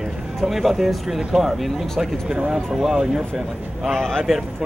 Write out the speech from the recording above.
Tell me about the history of the car. I mean, it looks like it's been around for a while in your family. I've had it for